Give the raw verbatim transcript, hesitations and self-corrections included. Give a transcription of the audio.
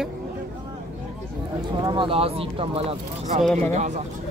So'ramadi, hozir ipdan baland. So'ramadi.